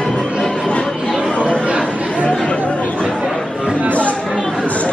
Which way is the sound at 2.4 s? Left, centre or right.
Left.